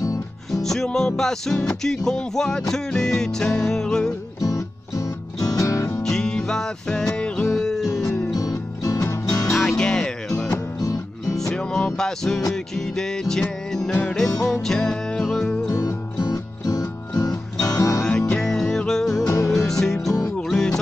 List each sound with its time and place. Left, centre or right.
0.5 s music: centre
4.4 s music: left
6.0 s music: centre
8.4 s music: left
9.5 s music: centre
10.5 s music: left
11.5 s music: centre
15.7 s music: left
16.2 s music: left
17.6 s music: left
18.0 s music: centre
19.2 s music: left
19.8 s music: centre